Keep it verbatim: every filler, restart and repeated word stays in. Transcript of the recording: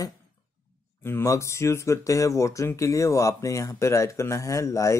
Mugs use करते हैं watering के लिए, वो आपने यहाँ पे राइट करना है। लाइक।